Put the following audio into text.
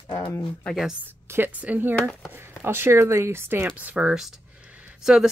I guess, kits in here. I'll share the stamps first. So the